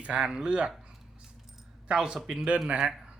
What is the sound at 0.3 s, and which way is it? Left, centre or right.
Speech, centre.